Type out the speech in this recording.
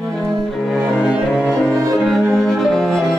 (no speech)